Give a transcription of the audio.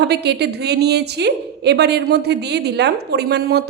কেটে ধুয়ে নিয়েছি। এবার এর মধ্যে দিয়ে দিলাম পরিমাণ মতো।